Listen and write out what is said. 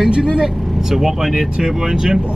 Engine in it? It's a 1.8 turbo engine.